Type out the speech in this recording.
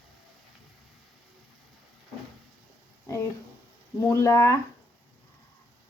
এই মূলা।